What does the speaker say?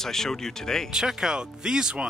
I showed you today. Check out these ones.